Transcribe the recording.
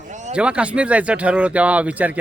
जेव्हा काश्मीर जायचं ठरवलं तेव्हा विचार केला.